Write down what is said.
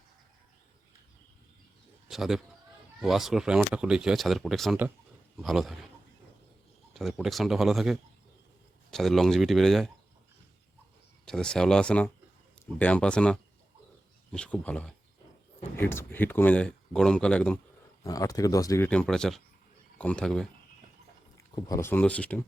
ছাদে ওয়াশ করে প্রাইমারটা করলে কী হয়, ছাদের প্রোটেকশানটা ভালো থাকে, ছাদের প্রোটেকশানটা ভালো থাকে, ছাদের লংজিভিটি বেড়ে যায়, ছাদের শ্যাওলা আসে না, ড্যাম্প আসে না, জিনিস খুব ভালো হয়। হিট কমে যায়, গরমকালে একদম 8 থেকে 10 ডিগ্রি টেম্পারেচার কম থাকবে। খুব ভালো সুন্দর সিস্টেম।